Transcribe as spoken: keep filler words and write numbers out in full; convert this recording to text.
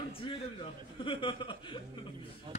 주의해야 됩니다.